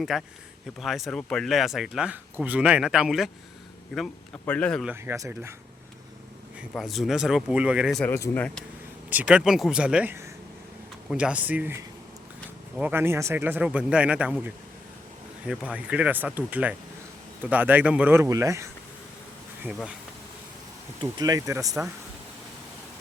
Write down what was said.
काय हे पहा, हे सर्व पडलं या साईडला. खूप जुनं आहे ना, त्यामुळे एकदम पडलं सगळं या साईडला. हे पहा, जुनं सर्व पूल वगैरे हे सर्व जुनं आहे. चिकट पण खूप झालं आहे, कोण जास्ती वॉक आणि ह्या साईडला सर्व बंद आहे ना, त्यामुळे. हे पहा, इकडे रस्ता तुटला आहे. तो दादा एकदम बरोबर बोलला आहे. हे पहा, तुटला इथे रस्ता.